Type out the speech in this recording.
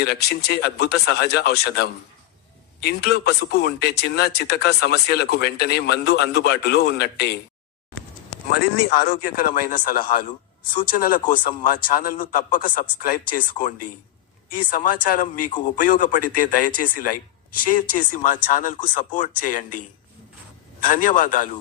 రక్షించే అద్భుత సహజ ఔషధం. ఇంట్లో పసుపు ఉంటే చిన్న చితకా సమస్యలకు వెంటనే మందు అందుబాటులో ఉన్నట్టే. మరిన్ని ఆరోగ్యకరమైన సలహాలు, సూచనల కోసం మా ఛానల్ను తప్పక సబ్స్క్రైబ్ చేసుకోండి. ఈ సమాచారం మీకు ఉపయోగపడితే దయచేసి లైక్, షేర్ చేసి మా ఛానల్కు సపోర్ట్ చేయండి. ధన్యవాదాలు.